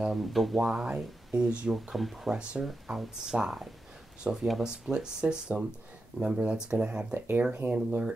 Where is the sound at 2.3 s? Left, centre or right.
Centre.